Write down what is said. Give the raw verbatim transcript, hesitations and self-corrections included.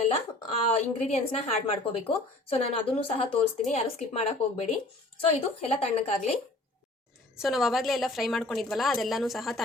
ಎಲ್ಲ ಆ ಇಂಗ್ರೀಡಿಯೆಂಟ್ಸ್ನ ಆ್ಯಡ್ ಮಾಡ್ಕೋಬೇಕು. ಸೊ ನಾನು ಅದನ್ನು ಸಹ ತೋರಿಸ್ತೀನಿ, ಯಾರು ಸ್ಕಿಪ್ ಮಾಡೋಕೆ ಹೋಗಬೇಡಿ. ಸೊ ಇದು ಎಲ್ಲ ತಣ್ಣಕ್ಕಾಗಲಿ. ಸೊ ನಾವು ಅವಾಗಲೇ ಎಲ್ಲ ಫ್ರೈ ಮಾಡ್ಕೊಂಡಿದ್ವಲ್ಲ, ಅದೆಲ್ಲನೂ ಸಹ.